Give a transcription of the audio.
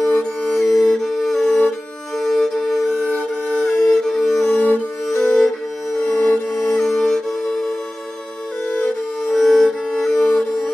(no speech)